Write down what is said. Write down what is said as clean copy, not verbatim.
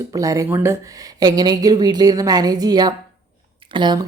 പിള്ളേരെയും കൊണ്ട് എങ്ങനെയെങ്കിലും വീട്ടിലിരുന്ന് മാനേജ് ചെയ്യാം, അല്ലാതെ നമുക്ക്.